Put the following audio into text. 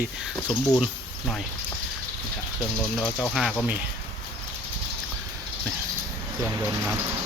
สมบูรณ์หน่อย นี่ครับเครื่องยนต์195ก็มี นี่ เครื่องยนต์นะครับ